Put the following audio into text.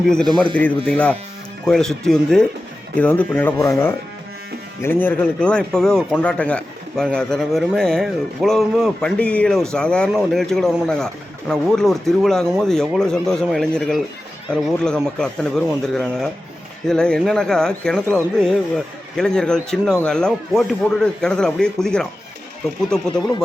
வந்துட்ட மாதிரி தெரியுது பார்த்தீங்களா? கோயிலை சுற்றி வந்து இதை வந்து இப்போ நட போகிறாங்க. இளைஞர்களுக்கெல்லாம் இப்போவே ஒரு கொண்டாட்டங்க. பாருங்கள், அத்தனை பேருமே இவ்வளவுமே பண்டிகையில் ஒரு சாதாரண ஒரு நிகழ்ச்சி கூட வர மாட்டாங்க. ஆனால் ஊரில் ஒரு திருவிழாங்கும் போது எவ்வளோ சந்தோஷமாக இளைஞர்கள், அதில் ஊரில் இருக்க மக்கள் அத்தனை பேரும் வந்திருக்கிறாங்க. இதில் என்னென்னாக்கா, கிணத்துல வந்து இளைஞர்கள் சின்னவங்க எல்லாம் போட்டி போட்டுட்டு கிணத்துல அப்படியே குதிக்கிறான். தொப்பு தொப்பு தொப்புன்னு.